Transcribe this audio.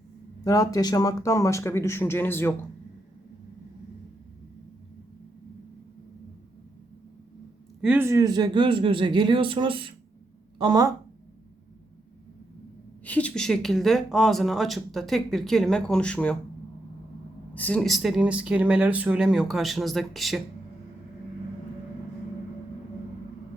Rahat yaşamaktan başka bir düşünceniz yok. Yüz yüze göz göze geliyorsunuz ama hiçbir şekilde ağzını açıp da tek bir kelime konuşmuyor. Sizin istediğiniz kelimeleri söylemiyor karşınızdaki kişi.